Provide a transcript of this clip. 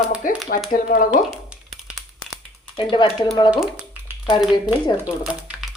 നമുക്ക് വറ്റൽമുളകും 2 വറ്റൽമുളകും കറിവേപ്പിലയും ചേർത്ത് കൊടുക്കാം.